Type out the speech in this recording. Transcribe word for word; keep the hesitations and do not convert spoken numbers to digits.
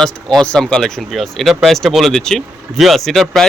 Just awesome collection viewers. এটার প্রাইসটা বলে দিচ্ছি ভিউয়ার্স, এটার প্রাইস।